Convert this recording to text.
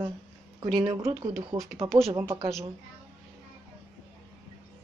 Куриную грудку в духовке, попозже вам покажу.